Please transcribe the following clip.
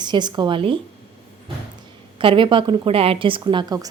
చేసుకోవాలి. కరివేపాకును కూడా యాడ్ చేసుకున్నాక ఒకసారి.